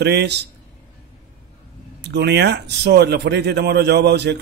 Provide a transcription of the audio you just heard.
30 ગુણ્યા 100, એટલે ફરીથી તમારો જવાબ આવશે.